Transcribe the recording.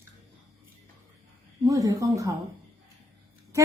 มือถือของเขา